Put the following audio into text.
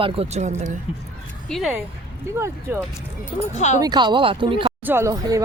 বার করছো ওখান থেকে। কি রে, কি করছো তুমি? খাও। তুমি খাও বাবা, তুমি খাও। চলো এবার।